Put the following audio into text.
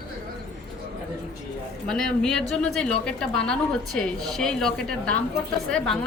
মানে মেয়ের জন্য যে লকেটটা বানানো হচ্ছে সেই লকেটের দাম পড়তেছে বাংলা।